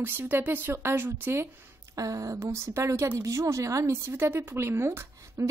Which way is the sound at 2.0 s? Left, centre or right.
Right.